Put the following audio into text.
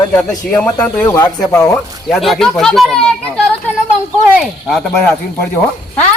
જાતને સિંહ હતા ને તો એ વાઘ છે પાવ હો, યાદ એ તો રાખીને ફરજો. ખબર હે કે ચરોતરનો બંકો હે. હા, તો બસ હાથવીને ફરજો હો. હા.